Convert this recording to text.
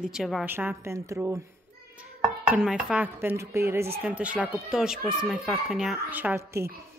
Ceva așa pentru când mai fac, pentru că e rezistentă și la cuptor și pot să mai fac în ea și alte.